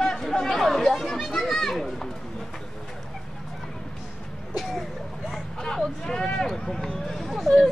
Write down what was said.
Gdzie on idzie?